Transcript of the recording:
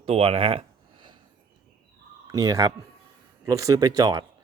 ตัวนะฮะ นี่นะครับ รถซื้อไปจอด